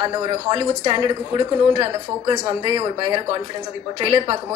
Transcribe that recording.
அந்த ஒரு ஹாலிவுட் ஸ்டாண்டர்டுக்கு கொடுக்கணுன்ற அந்த ஃபோக்கஸ் வந்து ஒரு பயங்கர கான்ஃபிடன்ஸ். அது இப்போ ட்ரெய்லர் பார்க்கும்போது.